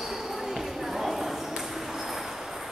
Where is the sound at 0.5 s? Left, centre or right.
Centre.